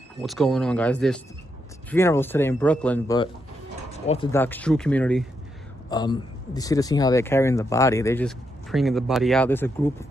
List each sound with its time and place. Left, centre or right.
0.2 s a man's voice: centre